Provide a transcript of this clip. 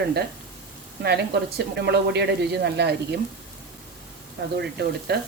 ഉണ്ട്. എന്നാലും കുറച്ച് കുരുമുളക് പൊടിയുടെ രുചി നല്ലതായിരിക്കും. അതുകൂടി ഇട്ട് കൊടുത്ത്.